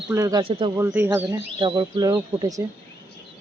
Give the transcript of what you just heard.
ফুলের গাছে তো বলতেই হবে না, টগর ফুলেও ফুটেছে।